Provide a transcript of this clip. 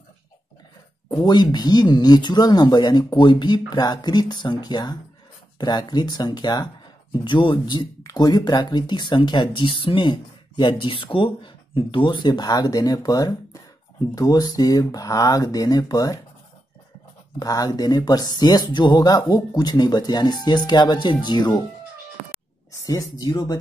कोई भी natural number यानी कोई भी प्राकृतिक संख्या जो कोई भी प्राकृतिक संख्या जिसमें या जिसको 2 से भाग देने पर शेष जो होगा वो कुछ नहीं बचे, यानी शेष क्या बचे, जीरो, शेष जीरो बचे।